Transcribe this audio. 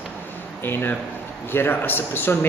En Here, as 'n persoon.